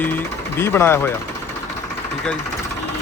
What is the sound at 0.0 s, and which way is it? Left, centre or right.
Speech, centre.